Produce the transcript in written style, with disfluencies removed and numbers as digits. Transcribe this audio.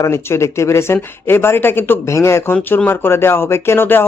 নিশ্চয়ই দেখতে পেরেছেন। এই বাড়িটা কিন্তু ভেঙে এখন চুরমার করে দেওয়া হবে। কেন দেওয়া?